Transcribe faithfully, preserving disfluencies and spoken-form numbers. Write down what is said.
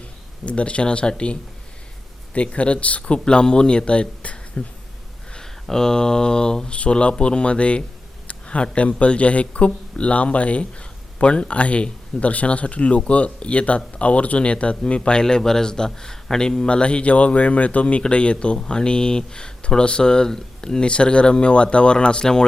दर्शनासाठी. ते खरंच खूप लांबून येत आहेत. सोलापूरमध्ये हा टेम्पल जे आहे खूप लांब आहे, पण आहे. दर्शनासाठी लोक येतात, आवर्जून येतात. मी पाहिलं आहे बऱ्याचदा आणि मलाही जेव्हा वेळ मिळतो मी इकडे येतो आणि थोडंसं निसर्गरम्य वातावरण असल्यामुळे.